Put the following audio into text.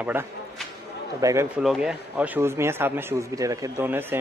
पड़ा। तो बैग वैग फुल हो गया है और शूज़ भी हैं साथ में, शूज़ भी ले रखे दोनों सेम।